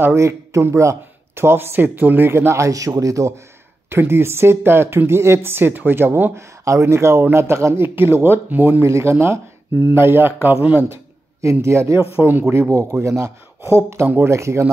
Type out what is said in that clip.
Aru ekjon para 12 seat to loi kena ahishe koile toh 20 seat, 28 seat hoi jabo. Aru enika kurina takhan eki logot mon mili kena naya government India te form kuribo koi kena hope dangor rakhi kena.